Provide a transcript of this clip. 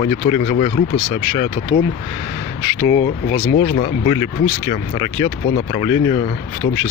Мониторинговые группы сообщают о том, что, возможно, были пуски ракет по направлению, в том числе.